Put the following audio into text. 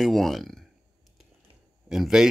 Invasion.